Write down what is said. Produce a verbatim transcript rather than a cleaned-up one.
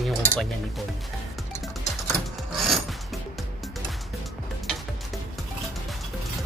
Yung kumpanya ni Paul.